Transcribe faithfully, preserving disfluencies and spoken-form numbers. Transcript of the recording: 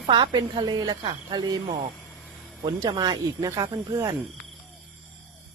ฟ้าเป็นทะเลแล้วค่ะ ทะเลหมอก ฝนจะมาอีกนะคะเพื่อนๆ